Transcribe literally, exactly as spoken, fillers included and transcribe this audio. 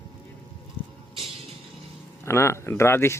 అన్న, డ్రా తీసి.